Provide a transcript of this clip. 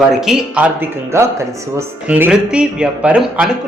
వారికి ఆర్థికంగా కలిసి వస్తుంది. వృత్తి వ్యాపారం అనుకూల.